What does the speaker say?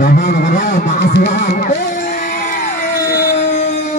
Masih Wawan.